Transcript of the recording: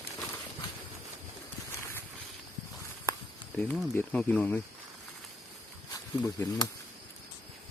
เดี๋ยวเนาะเบ็ดเฮาพี่น้องเอ้ย คือบ่เห็นเนาะ